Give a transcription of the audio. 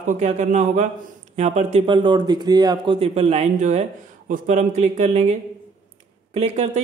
आपको क्या करना होगा, यहाँ पर ट्रिपल डॉट दिख रही है आपको, ट्रिपल लाइन जो है उस पर हम क्लिक कर लेंगे। क्लिक करते